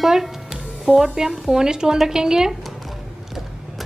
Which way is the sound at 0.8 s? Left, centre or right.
Centre.